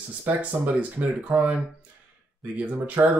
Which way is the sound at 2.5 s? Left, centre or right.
Right.